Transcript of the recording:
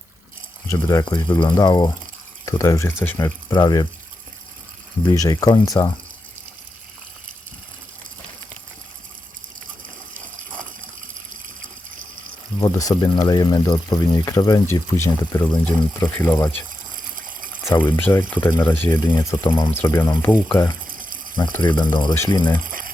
żeby to jakoś wyglądało. Tutaj już jesteśmy prawie bliżej końca. Wodę sobie nalejemy do odpowiedniej krawędzi, później dopiero będziemy profilować cały brzeg. Tutaj na razie jedynie co to mam zrobioną półkę, na której będą rośliny.